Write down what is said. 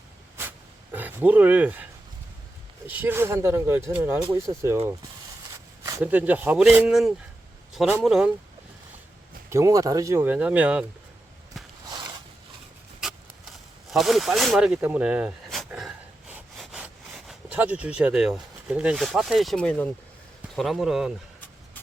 물을 싫어한다는 걸 저는 알고 있었어요. 근데 이제 화분에 있는 소나무는 경우가 다르지요. 왜냐하면 화분이 빨리 마르기 때문에 자주 주셔야 돼요. 그런데 이제 밭에 심어 있는 소나무는